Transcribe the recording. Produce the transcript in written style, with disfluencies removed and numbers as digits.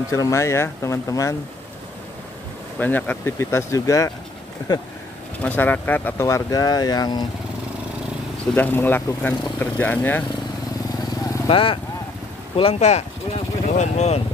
Ciremai ya teman-teman. Banyak aktivitas juga masyarakat atau warga yang sudah melakukan pekerjaannya. Pak, pulang Pak. Mohon.